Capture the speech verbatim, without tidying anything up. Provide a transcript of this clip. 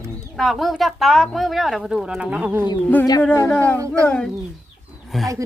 ตอกมือจับตอกมือไปเจ้าเดี๋ยวประตูน้องเนาะ มือได้ได้เลย ไปคือ